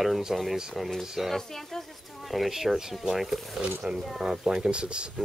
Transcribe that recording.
Patterns on these shirts and blankets. It's